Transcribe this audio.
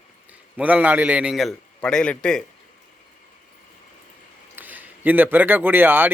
முதல் நாளிலே நீங்கள் படையலிட்டு இந்த பிறக்கக்கூடிய ஆடி.